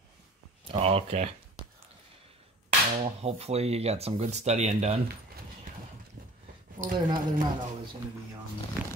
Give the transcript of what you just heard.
Oh, okay. Well, hopefully you got some good studying done. Well, they're not always going to be on.